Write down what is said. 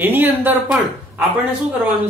એની અંદર પણ આપણને શું કરવાનું?